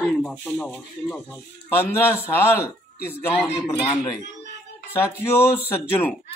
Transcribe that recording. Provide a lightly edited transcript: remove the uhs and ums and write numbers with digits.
15 साल इस गांव के प्रधान रहे। साथियों, सज्जनों,